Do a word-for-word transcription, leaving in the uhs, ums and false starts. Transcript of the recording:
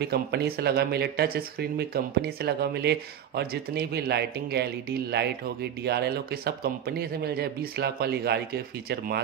भी कंपनी से लगा मिले, टच स्क्रीन भी कंपनी से लगा मिले और जितनी भी lighting L E D light होगी, D R L होगी, सब कंपनी से मिल जाए। बीस लाख वाली गाड़ी के फीचर।